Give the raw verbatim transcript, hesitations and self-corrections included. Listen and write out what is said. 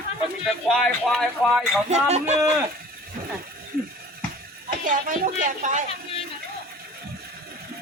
ก็มีแต่ควายควายควายเขาน้ำเงือ เอาแจกไปลูกแจกไป